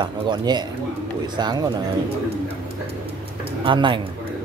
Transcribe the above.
Nó gọn nhẹ, buổi sáng còn là an lành.